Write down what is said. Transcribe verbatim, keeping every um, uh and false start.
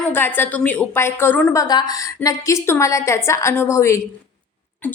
मुगाचा तुम्ही उपाय करून बघा, नक्कीच तुम्हाला त्याचा अनुभव येईल.